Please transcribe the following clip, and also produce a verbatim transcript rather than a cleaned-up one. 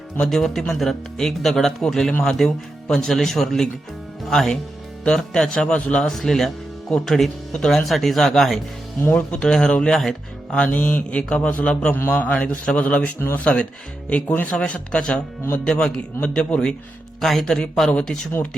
मध्यवर्ती मंदिरात एक दगडात कोरलेले महादेव पंचलेश्वर लिंग आहे, तर त्याच्या बाजूला असलेल्या कोठडीत पुतळ्यांसाठी जागा आहे. मूळ पुतळे हरवले आहेत आणि एका बाजूला ब्रह्मा आणि दुसऱ्या बाजूला विष्णू असावेत. एकोणीसाव्या शतकाच्या मध्यभागी मध्यपूर्वी काहीतरी पार्वतीची मूर्ती.